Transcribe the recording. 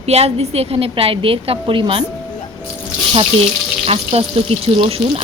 পেঁয়াজ দিছি এখানে প্রায় 1.5 কাপ পরিমাণ, সাথে আস্তে আস্তে কিছু রসুন।